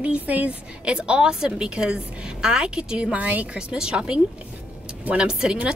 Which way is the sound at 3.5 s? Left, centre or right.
Centre.